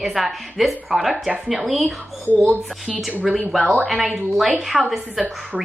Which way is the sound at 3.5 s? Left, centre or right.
Centre.